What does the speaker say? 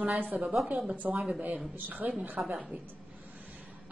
18 בבוקר, בצהריים ובערב, בשחרית, מנחה וערבית.